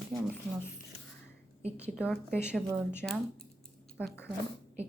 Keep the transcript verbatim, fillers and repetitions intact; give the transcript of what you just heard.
Biliyor musunuz? iki, dört, beşe böleceğim. Bakın.